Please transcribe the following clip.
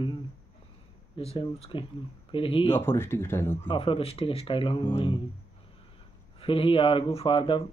जैसे उसके फिर ही जो अफोरिस्टिक स्टाइल होती है। अफोरिस्टिक स्टाइल, वही है। फिर he argue for the